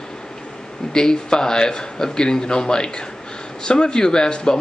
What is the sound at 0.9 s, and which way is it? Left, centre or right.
Speech, left.